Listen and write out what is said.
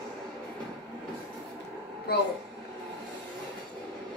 Bro.